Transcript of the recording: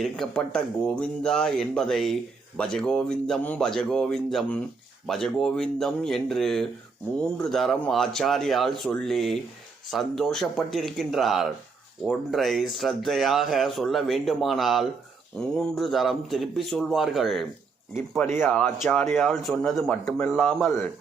இருக்கப்பட்ட கோவிந்தா என்பதை பஜகோவிந்தம் பஜகோவிந்தம் பஜகோவிந்தம் என்று 3 தரம் ஆச்சாரியால் சொல்லி சந்தோஷப்பட்டிருக்கின்றார். ஒன்றை ஸ்ரத்தையாக சொல்ல வேண்டுமானால் 3 தரம் திருப்பி சொல்வார்கள். இப்படி ஆச்சாரியால் சொன்னது மட்டுமில்லாமல்